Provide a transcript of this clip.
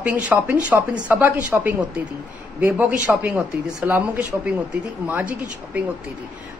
Shopping shopping, सबा की shopping होती थी, बेबो की शॉपिंग होती थी, सलामों की शॉपिंग होती थी, माँ जी की शॉपिंग होती थी।